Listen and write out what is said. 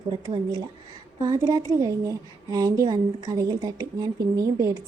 പുറത്തു വന്നില്ല. പാതിരാത്രി കഴിഞ്ഞ് ആൻറ്റി വന്ന് കതകിൽ തട്ടി. ഞാൻ പിന്നെയും പേടിച്ച്.